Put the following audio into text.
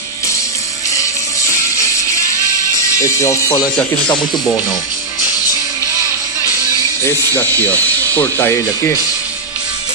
Esse alto-falante aqui não tá muito bom, não. Esse daqui, ó. Vou cortar ele aqui.